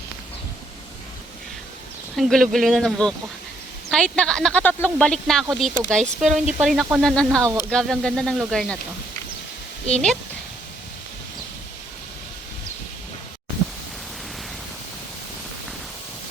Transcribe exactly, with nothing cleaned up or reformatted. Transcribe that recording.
Ang gulo-gulo na ng buhok ko. Kahit naka, nakatatlong balik na ako dito, guys, pero hindi pa rin ako nananawa. Grabe, ang ganda ng lugar na to. Init.